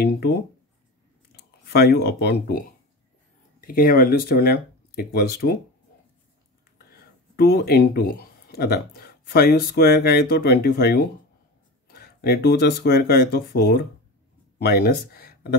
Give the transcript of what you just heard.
Into 5 upon 2. ठीक आहे, ह्या व्हॅल्यूज ठेवल्या, equals to two into, आता फाईव्ह स्क्वेअर काय येतो? 25. आणि टूचा स्क्वेअर काय येतो? फोर. मायनस आता.